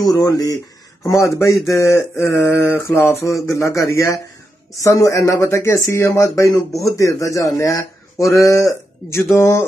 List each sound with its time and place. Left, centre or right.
0.0 s speech: left
1.3 s a man's voice: left
9.4 s music: left